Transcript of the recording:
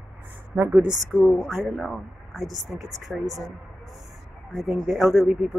not go to school. I don't know. I just think it's crazy. I think the elderly people